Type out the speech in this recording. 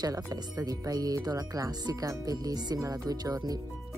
C'è la festa di Baiedo, la classica, bellissima, la 2 giorni.